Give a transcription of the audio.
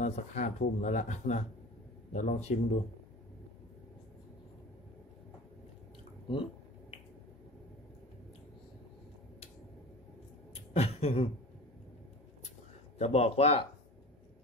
สัก5 ทุ่มแล้วล่ะนะ เดี๋ยวลองชิมดู จะบอกว่า